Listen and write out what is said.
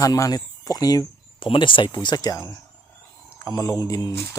ผ่านมาเนี่ยพวกนี้ผมไม่ได้ใส่ปุ๋ยสักอย่าง เอามาลงดิน